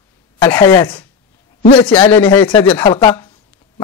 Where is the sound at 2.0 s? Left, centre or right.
Centre.